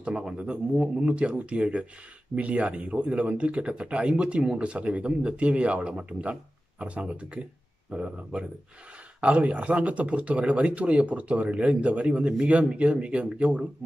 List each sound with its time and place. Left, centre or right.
0.0 s speech: centre